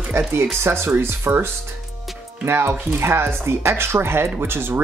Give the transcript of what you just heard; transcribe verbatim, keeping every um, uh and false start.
At the accessories first. Now he has the extra head, which is really